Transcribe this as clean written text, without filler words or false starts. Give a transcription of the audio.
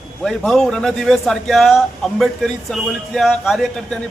वैभव रणदिवे सारख्या आंबेडकरी चळवळीतल्या कार्यकर्त्यांनी.